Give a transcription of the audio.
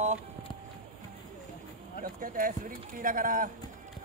気をつけて、スリッピーだから。